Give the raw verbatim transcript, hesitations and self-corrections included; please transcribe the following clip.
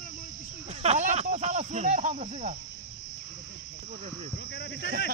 साला तो साला सुनै राम्रोसँग।